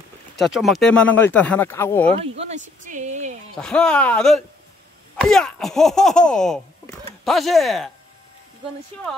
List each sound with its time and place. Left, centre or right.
0.4 s speech: centre
2.0 s speech: right
3.5 s speech: centre